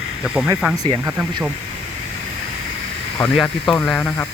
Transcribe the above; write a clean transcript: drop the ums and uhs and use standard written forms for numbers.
เดี๋ยวผมให้ฟังเสียงครับท่านผู้ชม ขออนุญาตพี่ต้นแล้วนะครับ